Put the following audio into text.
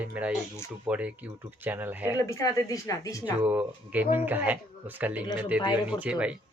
मेरा एक यूट्यूब पर एक यूट्यूब चैनल है। এগুলো বিছানাতে দিস না, দিস না। जो गेमिंग का है, उसका लिंक मैं दे दिया नीचे भाई।